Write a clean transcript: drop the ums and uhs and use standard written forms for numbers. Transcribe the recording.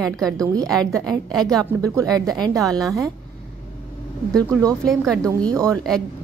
Add कर दूंगी। Eight the end egg आपने बिल्कुल eight the end डालना है। बिल्कुल लो फ्लेम कर दूंगी और एग।